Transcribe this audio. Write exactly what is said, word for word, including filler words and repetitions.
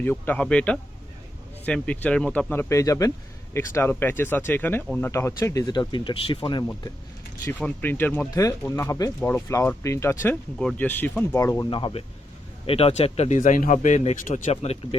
ইয়োকটা হবে এটা সেম পিকচারের মতো আপনারা পেয়ে যাবেন। এক্সট্রা আরও প্যাচেস আছে এখানে। ওড়নাটা হচ্ছে ডিজিটাল প্রিন্টেড শিফনের মধ্যে, শিফন প্রিন্টের মধ্যে ওড়না হবে। বড় ফ্লাওয়ার প্রিন্ট আছে, গর্জিয়াস শিফন, বড় ওড়না হবে। এটা হচ্ছে একটা ডিজাইন হবে। নেক্সট হচ্ছে আপনার একটু।